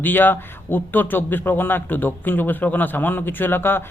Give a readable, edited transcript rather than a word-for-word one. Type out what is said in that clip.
নদিয়া, উত্তর 24 পরগনা, একটু দক্ষিণ 24 পরগনা সামান্য কিছু এলাকা।